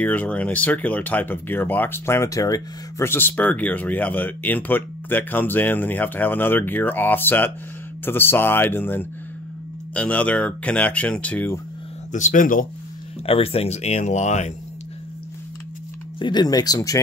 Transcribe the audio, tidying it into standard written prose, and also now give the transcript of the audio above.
Gears are in a circular type of gearbox, planetary, versus spur gears, where you have an input that comes in, then you have to have another gear offset to the side, and then another connection to the spindle. Everything's in line. They did make some changes.